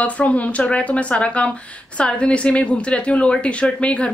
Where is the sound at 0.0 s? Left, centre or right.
Left.